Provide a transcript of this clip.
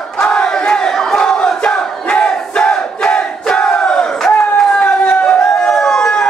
アイももちゃんレッスン。